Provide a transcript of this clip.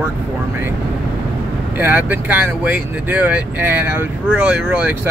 Work for me. Yeah, I've been kind of waiting to do it, and I was really, really excited.